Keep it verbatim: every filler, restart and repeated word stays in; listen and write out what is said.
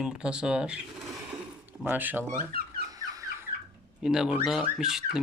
Yumurtası var. Maşallah. Yine burada bir çitli.